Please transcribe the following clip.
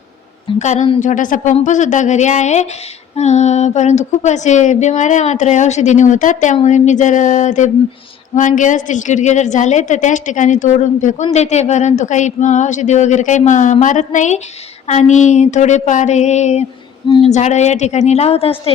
कारण छोटासा पंपसुद्धा घरी आहे. परंतु खूप असे बिमाऱ्या मात्र या औषधीने होतात. त्यामुळे मी जर ते वांगे असतील, किडके जर झाले तर त्याच ठिकाणी तोडून फेकून देते, परंतु काही औषधी वगैरे काही मारत नाही. आणि थोडेफार हे झाडं या ठिकाणी लावत असते.